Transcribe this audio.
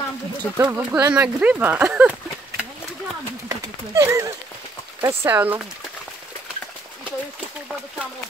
Czy to w ogóle nagrywa? Ja nie wiedziałam, że to takie coś. Kasia, no. I to jeszcze kurwa do samo.